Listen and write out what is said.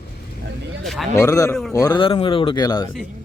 ஒரு தரம் வீடு கொடுக்க இயலாது.